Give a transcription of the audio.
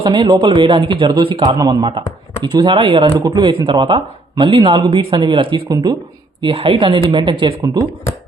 కోసమే లోపల వేయడానికి జర్దోసి కారణం అనమాట. ఈ చూసారా, ఈ 2 కుట్లు వేసిన తర్వాత మళ్ళీ 4 బీడ్స్ అనేవి ఇలా తీసుకుంటూ ఈ హైట్ అనేది మెయింటైన్ చేసుకుంటూ.